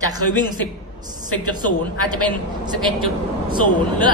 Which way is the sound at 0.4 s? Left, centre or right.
Centre.